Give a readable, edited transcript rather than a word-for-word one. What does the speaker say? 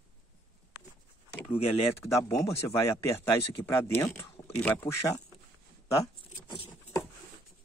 Plug elétrico da bomba, você vai apertar isso aqui pra dentro e vai puxar, tá?